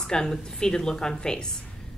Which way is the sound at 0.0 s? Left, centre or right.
Centre.